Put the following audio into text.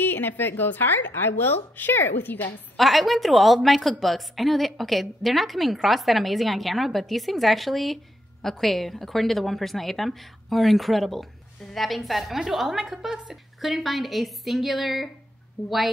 And if it goes hard, I will share it with you guys. I went through all of my cookbooks. I know they're not coming across that amazing on camera, but these things actually, okay, according to the one person that ate them, are incredible. That being said, I went through all of my cookbooks, couldn't find a singular white.